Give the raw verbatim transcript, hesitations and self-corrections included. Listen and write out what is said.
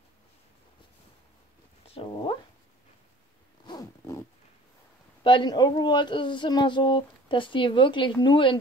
So. Bei den Overalls ist es immer so, dass die wirklich nur in